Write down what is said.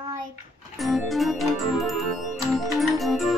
Like.